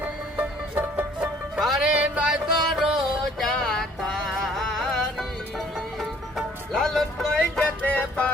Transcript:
9.5 দরজা তারি। লালন কই যেতে।